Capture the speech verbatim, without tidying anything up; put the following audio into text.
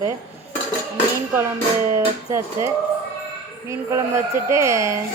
மீன் குழம்பு வச்சாச்சு. மீன் குழம்பு வச்சுட்டு.